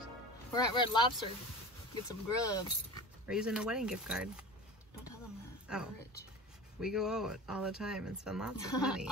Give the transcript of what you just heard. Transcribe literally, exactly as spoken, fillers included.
We're at Red Lobster. Get some grub. We're using a wedding gift card. Don't tell them that. Oh. We're rich. We go out all the time and spend lots of money.